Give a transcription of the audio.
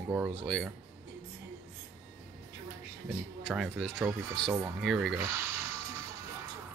Goro's Lair. Been trying for this trophy for so long. Here we go.